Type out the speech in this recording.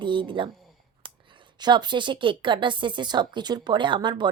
দিয়েই দিলাম। সব শেষে কেক কাটার শেষে সব কিছুর পরে আমার বর।